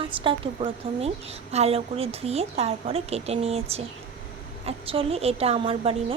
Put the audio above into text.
মাছটাকে প্রথমেই ভালো করে ধুয়ে তারপরে কেটে নিয়েছে। অ্যাকচুয়ালি এটা আমার বাড়ি নয়।